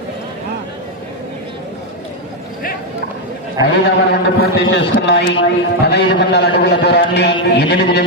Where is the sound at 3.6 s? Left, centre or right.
Left.